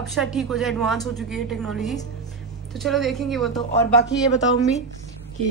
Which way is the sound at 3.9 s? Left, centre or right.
Left.